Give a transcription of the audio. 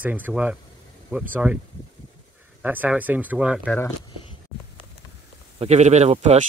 Seems to work. Whoops, sorry. That's how it seems to work better. I'll give it a bit of a push.